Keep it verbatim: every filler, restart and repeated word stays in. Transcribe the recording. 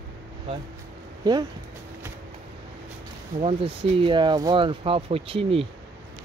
What? Yeah. I want to see uh, waterfall Porcini.